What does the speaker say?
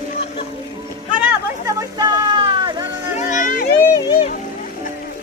하라 멋있다 멋있다.